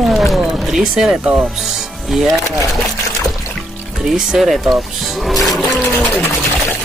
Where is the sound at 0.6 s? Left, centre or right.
Centre.